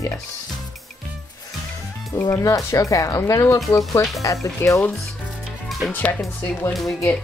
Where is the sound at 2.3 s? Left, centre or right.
Left.